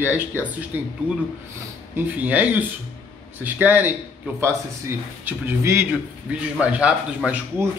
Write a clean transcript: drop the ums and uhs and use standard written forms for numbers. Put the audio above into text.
Fiéis que assistem tudo. Enfim, é isso. Vocês querem que eu faça esse tipo de vídeo? Vídeos mais rápidos, mais curtos?